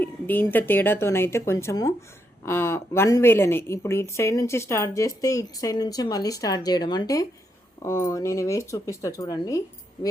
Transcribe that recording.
దీంతో తేడాతోనైతే కొంచెము వన్ వేలోనే ఇప్పుడు ఇటు సైడ్ నుంచి స్టార్ట్ చేస్తే ఇటు సైడ్ నుంచి మళ్ళీ స్టార్ట్ చేయడం అంటే నేను వేసి చూపిస్తా చూడండి.